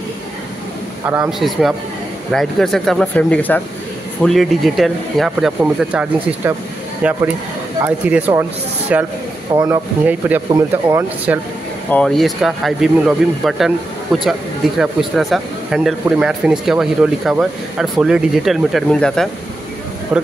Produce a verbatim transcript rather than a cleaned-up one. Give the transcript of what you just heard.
आराम से इसमें आप राइड कर सकते हैं अपना फैमिली के साथ। फुल्ली डिजिटल यहाँ पर आपको मिलता है चार्जिंग सिस्टम, यहाँ पर I three S on self on off, यहीं पर आपको मिलता है ऑन सेल्फ। और ये इसका high beam low beam button कुछ दिख रहा है आपको इस तरह सा, हैंडल पूरी मैट फिनिश किया हुआ, हीरो लिखा हुआ है और fully digital meter मिल जाता है। और।